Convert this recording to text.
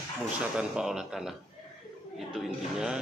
Mulsa tanpa olah tanah. Itu intinya.